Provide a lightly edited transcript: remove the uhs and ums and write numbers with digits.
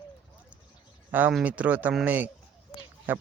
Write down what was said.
આમ મિત્રો, તમને.